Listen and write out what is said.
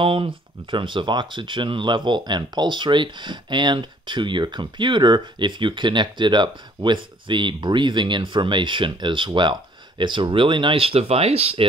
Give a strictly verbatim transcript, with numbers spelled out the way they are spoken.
In terms of oxygen level and pulse rate, and to your computer if you connect it up with the breathing information as well. It's a really nice device.